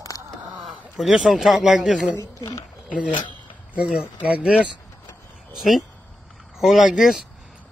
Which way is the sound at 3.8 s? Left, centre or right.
Centre.